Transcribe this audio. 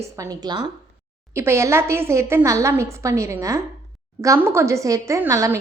பண்ணிக்கலாம். இப்போ எல்லாத்தையும் சேர்த்து நல்லா மிக்ஸ் பண்ணிடுங்க. கம்மு கொஞ்சம் சேர்த்து நல்லா மிக்ஸ்.